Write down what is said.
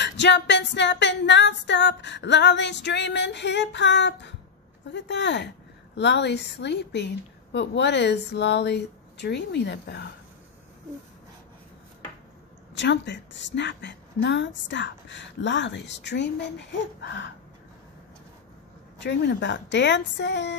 Jumping, snapping, nonstop. Lolly's dreaming hip-hop. Look at that. Lolly's sleeping. But what is Lolly dreaming about? Jumping, snapping, nonstop. Lolly's dreaming hip-hop. Dreaming about dancing.